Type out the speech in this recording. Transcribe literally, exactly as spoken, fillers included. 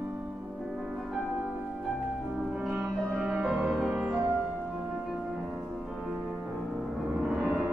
(no speech)